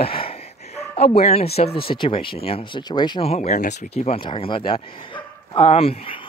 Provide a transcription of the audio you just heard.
Awareness of the situation, you know, situational awareness. We keep on talking about that.